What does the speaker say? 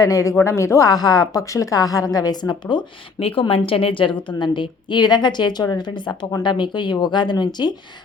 అనేది కూడా మీరు పక్షులకు ఆహారంగా వేసినప్పుడు మీకు మంచి అనేది జరుగుతుందండి. ఈ విధంగా చేసి చూడండి ఫ్రెండ్స్, తప్పకుండా మీకు ఈ ఉగాది నుంచి.